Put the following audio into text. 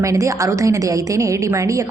అరుదైనది అయితేనే డిమాండ్.